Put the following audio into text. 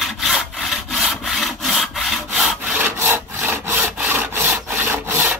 (no speech)